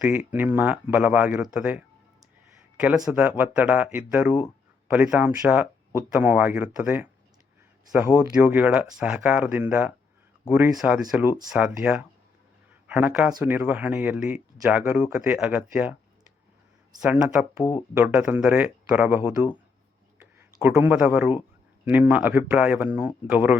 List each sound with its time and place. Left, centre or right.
0.0 s speech: centre
3.0 s speech: centre
17.0 s speech: centre
17.6 s speech: centre
17.9 s speech: centre